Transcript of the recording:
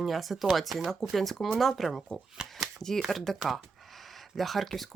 Ситуації на Куп'янському напрямку, дії РДК для Харківської.